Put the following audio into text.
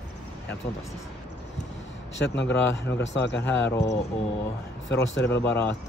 Helt fantastiskt. Sett några saker här och för oss är det väl bara att